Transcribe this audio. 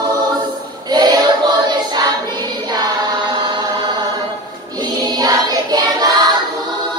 Eu vou deixar brilhar minha pequena luz.